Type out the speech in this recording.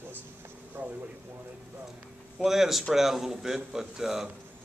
Wasn't probably what you wanted. Well, they had to spread out a little bit, but.